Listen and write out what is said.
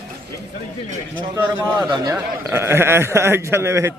Muhtarım adam ya. Can evet.